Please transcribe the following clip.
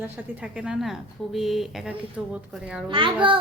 সাথে থাকে না না, খুবই একাকিত্ব বোধ করে। আর ও।